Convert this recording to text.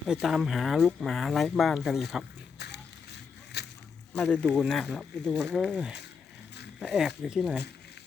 ไปตามหาลูกหมาไร้บ้านกันอีกครับ ไม่ได้ดูนานแล้วไปดูเออ ไปแอบอยู่ที่ไหน